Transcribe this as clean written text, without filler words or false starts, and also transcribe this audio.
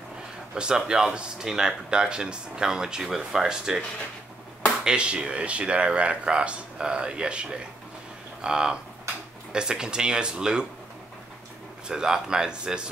What's up, y'all? This is T9 Productions coming with you with a Firestick issue that I ran across yesterday. It's a continuous loop. It says optimize this.